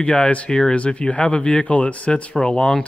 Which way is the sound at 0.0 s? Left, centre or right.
Left.